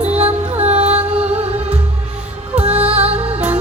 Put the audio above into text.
ลำพัง ความดัง